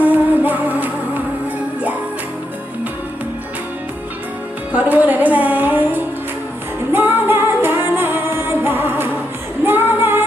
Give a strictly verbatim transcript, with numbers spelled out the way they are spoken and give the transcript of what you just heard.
นา Yeah. ขอดูหน่อยได้ไหม นานานานานานานา。